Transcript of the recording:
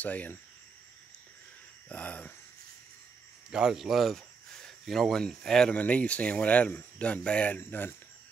Saying. God is love. You know, when Adam and Eve sinned, when Adam done bad, done